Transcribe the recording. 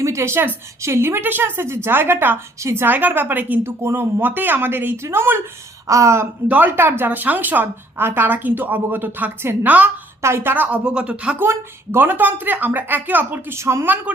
Limitations, সেই লিমিটেশনসের যে জায়গাটা, সেই জায়গার ব্যাপারে কিন্তু কোনো মতেই আমাদের এই তৃণমূল দলটার যারা সাংসদ তারা কিন্তু অবগত থাকছেন না। তাই তারা অবগত থাকুন। গণতন্ত্রে আমরা একে অপরকে সম্মান করে।